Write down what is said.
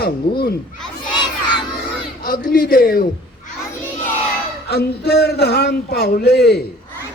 सांगून अग्निदेव अंतर्धान पावले.